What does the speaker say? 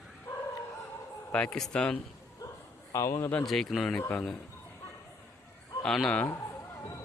பாகிஸ்தான் அவங்க தான் ஜெயிக்கணும்னு நினைப்பாங்க. ஆனால்.